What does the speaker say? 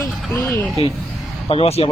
T. Okay. Pagawas.